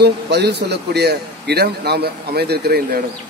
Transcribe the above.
பதில் சொல்லக்கூடிய இடம் நாம் அமைந்திருக்கிற இந்த இடம்.